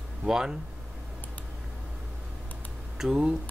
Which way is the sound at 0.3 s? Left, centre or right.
Centre.